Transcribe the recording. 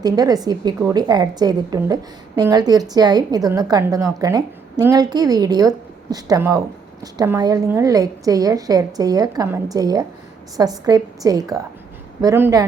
Recipe കൂടി add ചെയ്തിട്ടുണ്ട്. നിങ്ങൾ തീർച്ചയായും ഇതൊന്ന് കണ്ടു നോക്കണേ. നിങ്ങൾക്ക് ഈ വീഡിയോ ഇഷ്ടമാവും. ഇഷ്ടമായാൽ നിങ്ങൾ ലൈക്ക് ചെയ്യുക, ഷെയർ ചെയ്യുക, കമൻറ്റ് ചെയ്യുക, സബ്സ്ക്രൈബ് ചെയ്യുക. വെറും